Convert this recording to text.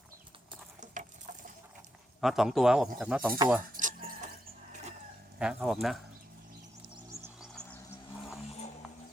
น็อตสองตัวครับผมจับน็อตสองตัว นะครับผมนะ